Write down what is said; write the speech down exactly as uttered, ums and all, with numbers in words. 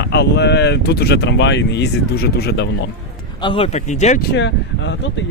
Але тут уже трамваї не їздять дуже-дуже давно. Ahoj, pekný děvče, toto.